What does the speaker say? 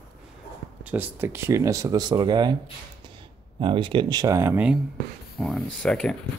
Just the cuteness of this little guy. Now he's getting shy on me. One second.